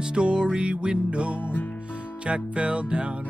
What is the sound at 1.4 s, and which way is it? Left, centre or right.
Music, left.